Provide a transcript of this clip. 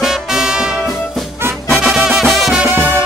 (no speech)